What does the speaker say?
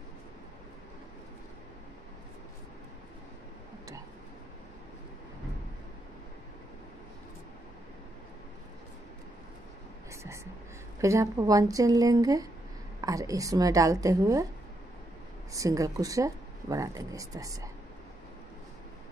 इस तरह से। फिर यहाँ पर 1 चेन लेंगे और इसमें डालते हुए सिंगल क्रोशिया बना देंगे इस तरह से।